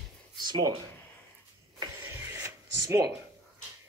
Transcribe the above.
Smaller. Smaller.